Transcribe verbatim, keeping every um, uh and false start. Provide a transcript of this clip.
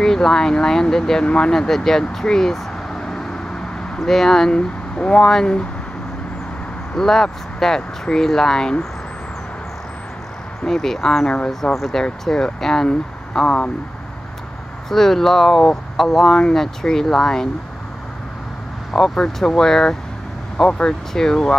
Tree line, landed in one of the dead trees. Then one left that tree line. Maybe Honor was over there too, and um, flew low along the tree line over to where, over to uh,